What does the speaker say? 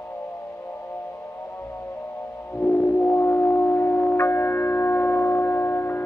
(no speech)